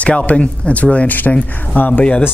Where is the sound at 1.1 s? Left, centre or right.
Left.